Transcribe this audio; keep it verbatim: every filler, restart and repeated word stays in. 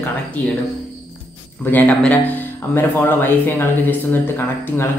Connect ചെയ്യണം. അപ്പോൾ ഞാൻ എന്റെ അമ്മേരെ അമ്മേരെ ഫോണിലെ വൈഫൈ ഞങ്ങൾക്ക് ജസ്റ്റ് ഒന്ന് എടുത്ത് കണക്റ്റിങ്.